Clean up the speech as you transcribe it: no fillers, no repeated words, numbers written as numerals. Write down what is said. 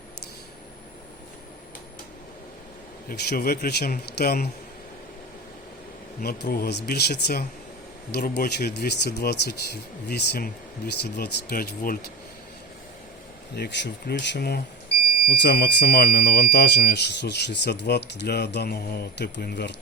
Якщо виключимо тен, напруга збільшиться до робочої 228-225 вольт. Якщо включимо, ну, це максимальне навантаження 660 Вт для даного типу інвертора.